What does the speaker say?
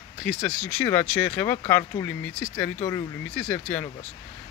დღის წესრიგში, რაც შეეხება ქართული მიწის, ტერიტორიული მიწის ერთიანობას.